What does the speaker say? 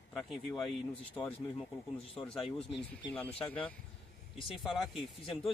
Para quem viu aí nos stories, meu irmão colocou nos stories aí os meninos pepino lá no Instagram. E sem falar que fizemos dois.